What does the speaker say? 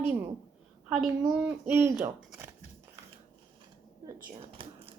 하리무 일적.